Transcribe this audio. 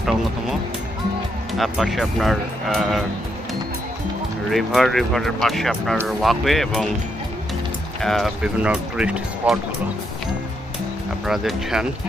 অন্যতম। পাশে আপনার রিভারের পাশে আপনার ওয়াকওয়ে এবং বিভিন্ন টুরিস্ট স্পটগুলো আপনারা দেখছেন।